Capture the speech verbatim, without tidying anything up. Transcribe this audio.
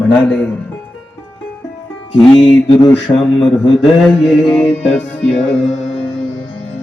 म्हणाले, कीदृशं हृदये तस्य.